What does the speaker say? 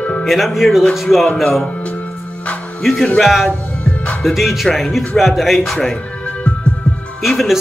And I'm here to let you all know, you can ride the D train, you can ride the A train, even the